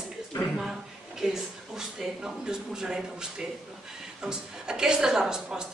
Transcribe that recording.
Que és normal, que és auster, no? Un esmorzaret auster. No? Doncs aquesta és la resposta.